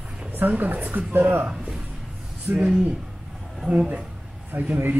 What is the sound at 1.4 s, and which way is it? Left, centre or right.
Speech, right.